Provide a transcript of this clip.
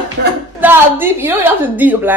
Nah, I'm deep. You don't have to deep.